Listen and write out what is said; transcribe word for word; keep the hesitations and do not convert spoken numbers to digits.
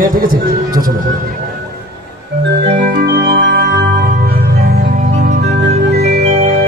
ঠিক আছে, চলো।